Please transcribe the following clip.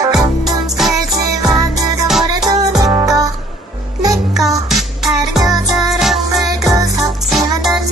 한눈 팔지마. 누가 뭐래도 내꺼 내꺼. 다른 여자랑 말도 섞지마. 난.